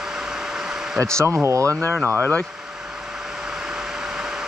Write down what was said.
It's some hole in there now, like.